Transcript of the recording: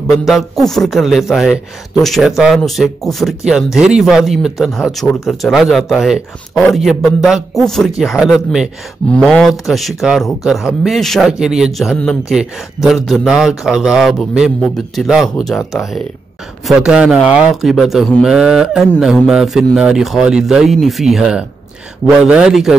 बंदा कुफ्र कर लेता है तो शैतान उसे कुफ्र की अंधेरी वादी में तन्हा छोड़कर चला जाता है और ये बंदा कुफ्र की हालत में मौत का शिकार होकर हमेशा के लिए जहन्नम के दर्दनाक अज़ाब में मुब्तला हो जाता है। फ़कान आक़िबतहुमा अन्नहुमा फ़िन्नारि ख़ालिदैन फ़ीहा वज़ालिका।